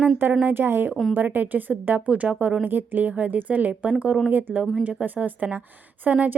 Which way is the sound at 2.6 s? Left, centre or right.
Right.